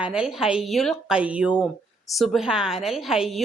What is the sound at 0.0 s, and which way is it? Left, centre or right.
A woman's voice, centre.